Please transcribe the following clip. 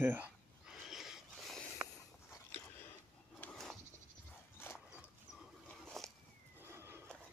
Yeah.